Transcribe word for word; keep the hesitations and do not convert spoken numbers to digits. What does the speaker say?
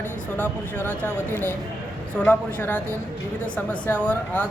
सोलापूर शहराच्या वतीने सोलापूर शहरातील विविध समस्यावर आज.